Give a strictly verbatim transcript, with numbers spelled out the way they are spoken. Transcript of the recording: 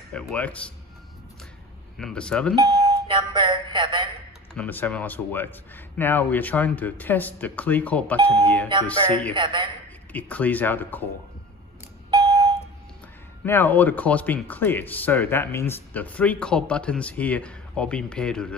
It works. Number seven. Number seven. Number seven also works. Now we are trying to test the clear call button here to Number see if seven. it clears out the call. Now all the calls being cleared, so that means the three call buttons here are being paired to the